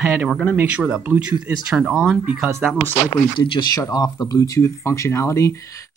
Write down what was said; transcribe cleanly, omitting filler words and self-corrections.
Ahead and we're going to make sure that Bluetooth is turned on, because that most likely did just shut off the Bluetooth functionality.